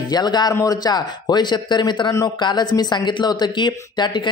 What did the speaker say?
एल्गार मोर्चा. होय शेतकरी मित्रांनो, कालच मी सांगितलं होतं की त्या ठिकाणी.